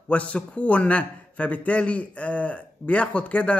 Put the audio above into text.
والسكون، فبالتالي بياخد كده.